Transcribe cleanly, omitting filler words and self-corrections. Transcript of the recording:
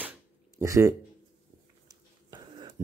इसे।